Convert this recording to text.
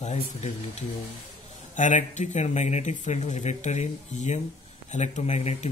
High fidelity हो। Electric and magnetic field vector in EM, electromagnetic.